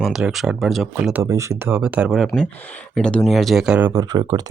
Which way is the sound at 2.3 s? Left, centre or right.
Left.